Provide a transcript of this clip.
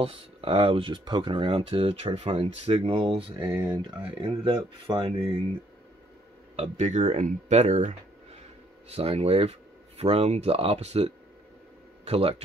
I was just poking around to try to find signals, and I ended up finding a bigger and better sine wave from the opposite collector.